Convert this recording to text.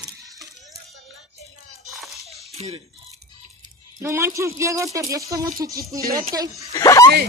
Mire. No manches, Diego, te ríes como chichicuilote.